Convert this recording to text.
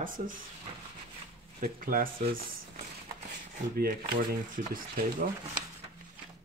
Classes. The classes will be according to this table.